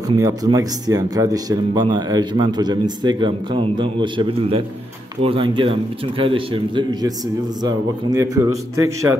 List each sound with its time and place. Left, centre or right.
0.2 s a man's voice: centre